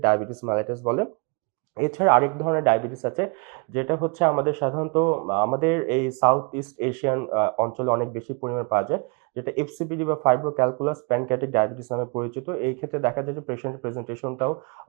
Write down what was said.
Diabetes mellitus বলে। এছাড়া আরেক ধরনের ডায়াবেটিস আছে যেটা হচ্ছে আমাদের সাধারণত আমাদের এই সাউথ ইস্ট এশিয়ান অঞ্চলে অনেক বেশি পরিমাণে পাওয়া যায়, যেটা এফসিপিডি বা ফাইব্রোক্যালকুলাস প্যানক্রিয়াটিক ডায়াবেটিস নামে পরিচিত। এই ক্ষেত্রে দেখা যায় যে পেশেন্টের প্রেজেন্টেশনটাও